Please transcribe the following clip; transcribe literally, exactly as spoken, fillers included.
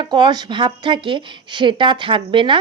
কষ ভাব থাকে সেটা থাকবে না।